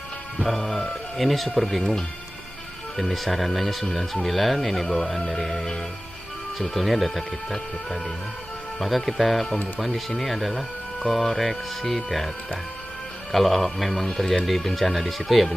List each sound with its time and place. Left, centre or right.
0.4 s speech: centre
1.8 s speech: centre
3.0 s speech: centre
13.3 s speech: centre